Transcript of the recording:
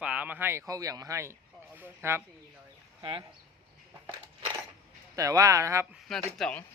ฝามาให้ข้อเหวี่ยงมาให้ ครับ ฮะ แต่ว่านะครับหน้า12